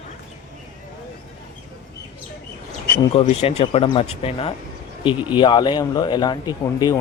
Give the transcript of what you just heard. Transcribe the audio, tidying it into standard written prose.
ఇంకో విషయం చెప్పడం మర్చిపోయినా, ఈ ఆలయంలో ఎలాంటి హుండీ.